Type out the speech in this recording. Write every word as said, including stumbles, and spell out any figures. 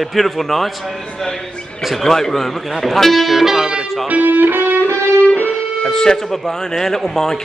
A beautiful night. It's a great room. Look at that parachute over the top. I've set up a bar in there, little mic.